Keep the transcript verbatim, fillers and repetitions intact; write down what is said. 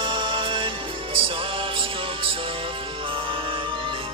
Soft strokes of lightning.